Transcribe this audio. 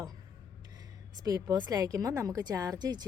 Speed പോസ്റ്റിൽ അയക്കുമ്പോൾ നമുക്ക് ചാർജ്.